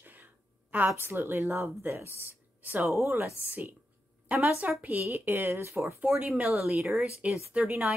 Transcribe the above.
Absolutely love this. So let's see. MSRP is for 40 milliliters is $39.